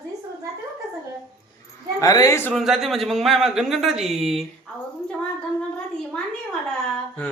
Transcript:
विसरून जाते बरं का सगळं. अरे, इसरून जाते म्हणजे मग माय गणगण राहती. अहो, तुमच्या माग गणगण राहते हे मान्य आहे मला.